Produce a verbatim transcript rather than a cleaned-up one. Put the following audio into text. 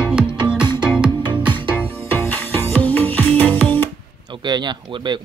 Ok nha, u ét bê.